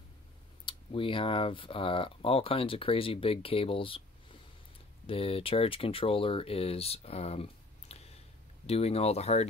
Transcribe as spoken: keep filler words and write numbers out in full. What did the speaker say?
We have uh, all kinds of crazy big cables. The charge controller is um, doing all the hard